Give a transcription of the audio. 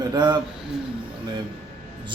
এটা মানে।